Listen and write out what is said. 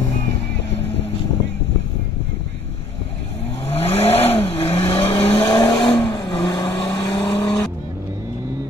(no speech)